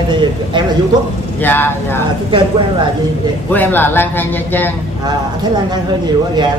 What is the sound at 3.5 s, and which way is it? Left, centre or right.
Speech, centre.